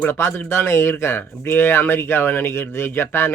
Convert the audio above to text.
உங்களை பார்த்துக்கிட்டு தானே இருக்கேன். இப்படியே அமெரிக்காவை நினைக்கிறது, ஜப்பான்.